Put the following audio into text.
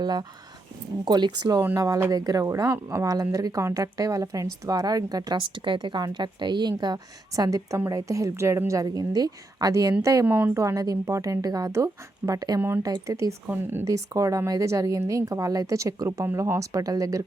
కొలీగ్స్లో ఉన్న వాళ్ళ దగ్గర కూడా వాళ్ళందరికీ కాంటాక్ట్ అయ్యి వాళ్ళ ఫ్రెండ్స్ ద్వారా ఇంకా ట్రస్ట్కి అయితే కాంటాక్ట్ అయ్యి ఇంకా సందీప్ తమ్ముడు అయితే హెల్ప్ చేయడం జరిగింది. అది ఎంత అమౌంట్ అనేది ఇంపార్టెంట్ కాదు, బట్ అమౌంట్ అయితే తీసుకోవడం అయితే జరిగింది. ఇంకా వాళ్ళైతే చెక్ రూపంలో హాస్పిటల్ దగ్గరికి.